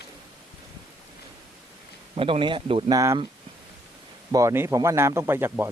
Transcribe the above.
เหมือนตรงนี้ดูดน้ำ บ่อนี้ผมว่าน้ำต้องไปจากบ่อ